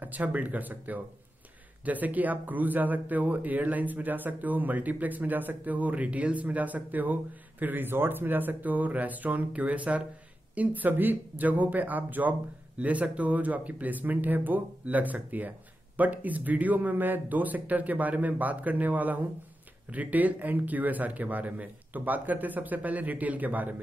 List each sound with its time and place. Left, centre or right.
0.0 s speech: right